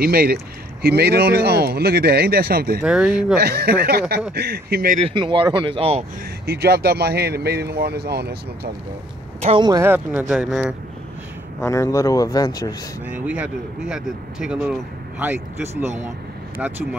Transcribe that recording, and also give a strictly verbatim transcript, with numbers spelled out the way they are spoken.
He made it. He made it on his own. Look at that. Ain't that something? There you go. He made it in the water on his own. He dropped out my hand and made it in the water on his own. That's what I'm talking about. Tell him what happened today, man. On our little adventures. Man, we had to we had to take a little hike, just a little one, not too much.